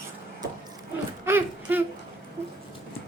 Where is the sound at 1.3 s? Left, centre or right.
Centre.